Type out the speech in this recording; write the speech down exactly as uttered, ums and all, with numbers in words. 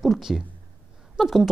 Por quê? Não, porque eu não